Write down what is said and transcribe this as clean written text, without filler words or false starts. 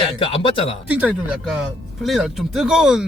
그 안 봤잖아. 채팅창이 좀 약간 플레이 좀 뜨거운.